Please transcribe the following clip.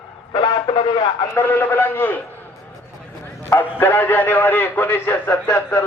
चला आतमध्ये या, अंदर लेलो बलांजी. 11 जानेवारी 1977.